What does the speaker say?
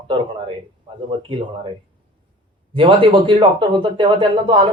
Doctor होणार आहे, माझं वकील होणार आहे. जेव्हा ते वकील डॉक्टर होतात तेव्हा त्यांना तो आनंद.